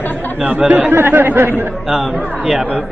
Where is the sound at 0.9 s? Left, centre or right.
Right.